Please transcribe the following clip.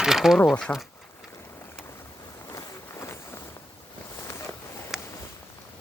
І хороша.